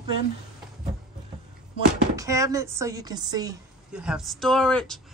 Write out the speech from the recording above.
Open one of the cabinets so you can see you have storage.